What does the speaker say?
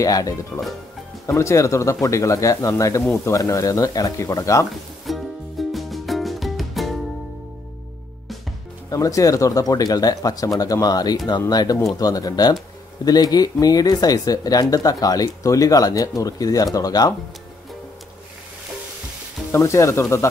Add ചെയ്തിട്ടുള്ളത്. നമ്മൾ ചേർത്ത് കൊടുത്ത പൊടികളൊക്കെ നന്നായിട്ട് മൂത്ത് വരണ വരെ ഒന്ന് ഇളക്കി കൊടുക്കാം. നമ്മൾ ചേർത്ത് കൊടുത്ത പൊടികളുടെ പച്ചമണൊക്കെ മാറി നന്നായിട്ട് മൂത്ത് വന്നിട്ടുണ്ട്. ഇതിലേക്ക് മീഡിയം സൈസ് 2 തക്കാളി തൊലി കളഞ്ഞ് നുറുക്കി ചേർത്ത് കൊടുക്കാം. നമ്മൾ ചേർത്ത് കൊടുത്ത